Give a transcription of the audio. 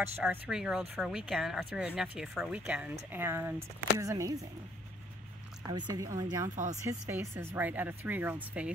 Watched our 3-year-old for a weekend, our 3-year-old nephew for a weekend, and he was amazing. I would say the only downfall is his face is right at a 3-year-old's face.